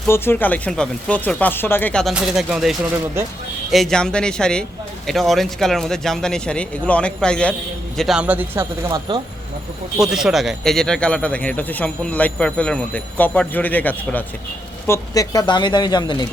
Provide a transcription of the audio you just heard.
প্রচুর কালেকশন পাবেন, প্রচুর। 500 টাকায় কাতান শাড়ি থাকবে আমাদের এই শোরুমের মধ্যে। এই জামদানি শাড়ি, এটা অরেঞ্জ কালারের মধ্যে জামদানি শাড়ি, এগুলো অনেক প্রাইজের, যেটা আমরা দিচ্ছি আপনাদেরকে মাত্র 2500 টাকায়। এই যেটার কালারটা দেখেন, এটা হচ্ছে সম্পূর্ণ লাইট পার্পেলের মধ্যে কপার জড়ি দিয়ে কাজ করা আছে। প্রত্যেকটা দামি দামি জামদানি।